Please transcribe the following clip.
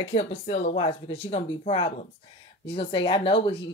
Kill Priscilla, watch, because she's gonna be problems. She's gonna say, I know what he.